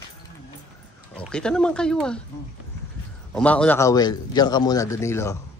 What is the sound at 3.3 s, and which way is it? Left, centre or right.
A man's voice, centre.